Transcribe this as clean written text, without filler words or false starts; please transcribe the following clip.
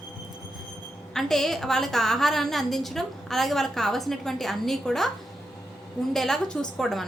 అంటే వాళ్ళకి ఆహారాన్ని అందించడం, అలాగే వాళ్ళకి కావాల్సినటువంటి అన్నీ కూడా ఉండేలాగా చూసుకోవడం.